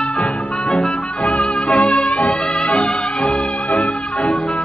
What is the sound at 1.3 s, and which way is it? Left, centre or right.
Music, left.